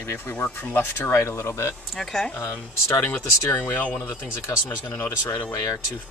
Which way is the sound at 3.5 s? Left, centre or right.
Left.